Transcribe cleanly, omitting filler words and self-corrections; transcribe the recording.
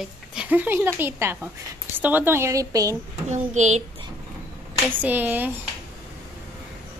May nakita ko. Gusto ko tong i-repaint yung gate. Kasi